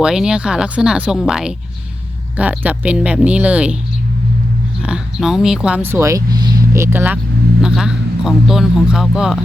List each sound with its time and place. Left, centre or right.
0.0 s speech: centre
4.8 s speech: centre